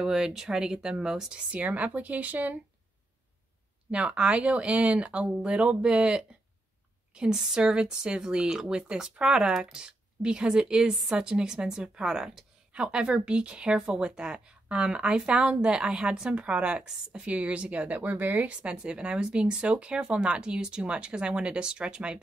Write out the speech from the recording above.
Would try to get the most serum application. Now I go in a little bit conservatively with this product because it is such an expensive product. However, be careful with that. I found that I had some products a few years ago that were very expensive, and I was being so careful not to use too much because I wanted to stretch my